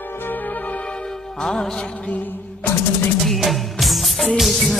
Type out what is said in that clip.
आशिकी हमने की तुमसे।